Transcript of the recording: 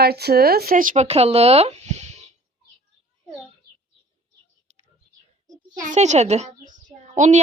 Kartı seç bakalım. Seç hadi. Onu.